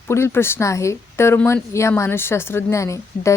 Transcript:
पुढील प्रश्न आहे, टर्मन या मानसशास्त्रज्ञाने.